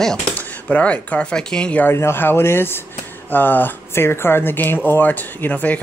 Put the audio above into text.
Mail. But alright, Cardfight King, you already know how it is. Favorite card in the game, OR, you know, favorite.